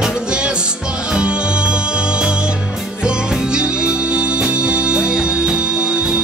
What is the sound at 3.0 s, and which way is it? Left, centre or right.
Music, centre.